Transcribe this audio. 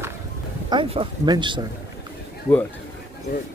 Einfach Mensch sein. Word.